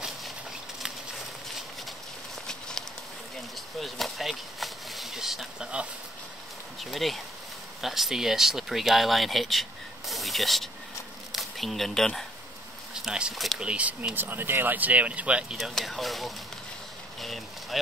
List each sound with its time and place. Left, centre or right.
0.8 s clip-clop: centre
3.8 s a sound: centre
6.8 s speech: centre
13.0 s speech: centre
13.7 s speech: centre
14.1 s speech: right
15.5 s speech: centre